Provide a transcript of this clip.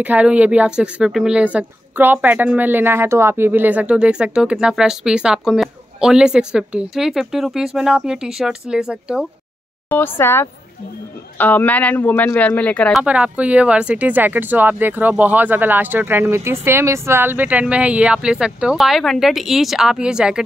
दिखा रही हूँ, ये भी आप 650 में ले सकते हो। क्रॉप पैटर्न में लेना है तो आप ये भी ले सकते हो। देख सकते हो कितना फ्रेश पीस आपको मिल, ओनली 650। 350 रुपीज़ में ना आप ये टी शर्ट्स ले सकते हो। तो Saif man and women where में लेकर आए। यहाँ पर आपको ये वर्सिटी जैकेट जो आप देख रहे हो बहुत ज़्यादा last year trend में थी, सेम इस साल भी ट्रेंड में है, ये आप ले सकते हो। 500 ईच आप ये जैकेट।